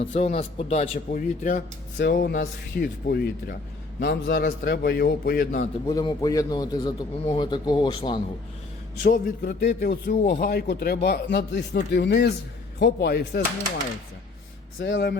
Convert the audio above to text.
Це у нас подача повітря, це у нас вхід в повітря. Нам зараз треба його поєднати. Будемо поєднувати за допомогою такого шлангу. Щоб відкрутити оцю гайку, треба натиснути вниз, хопа, і все знімається. Все.